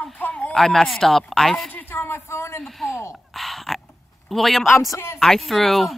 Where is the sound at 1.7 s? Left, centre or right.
Left.